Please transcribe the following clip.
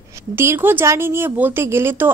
দীর্ঘ জার্নি নিয়ে বলতে গেলে তো